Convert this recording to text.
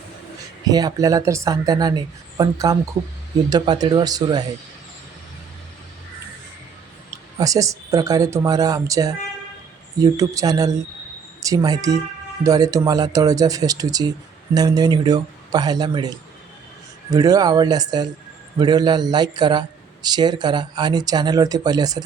हे आपल्याला तर सांगता येणार नाही, पण काम खूप युद्धपातळीवर सुरू आहे. असेच प्रकारे तुम्हाला आमच्या यूट्यूब चॅनलची माहितीद्वारे तुम्हाला तळोजा फेज 2ची नवीन नवीन व्हिडिओ पाहायला मिळेल. व्हिडिओ आवडले असेल, व्हिडिओला लाईक करा, शेअर करा आणि चॅनलवरती पहिले असेल.